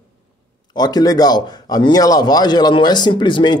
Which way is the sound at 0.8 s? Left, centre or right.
Centre.